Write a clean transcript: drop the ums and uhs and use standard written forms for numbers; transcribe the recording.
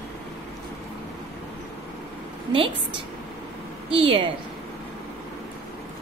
Next, ear.